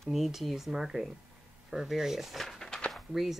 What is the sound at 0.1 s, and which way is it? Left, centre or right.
A woman's voice, centre.